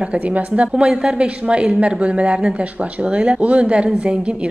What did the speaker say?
Akademiyasında humanitar və ictimai elmlər bölmələrinin təşkilatçılığı ilə Ulu Öndərin zəngin.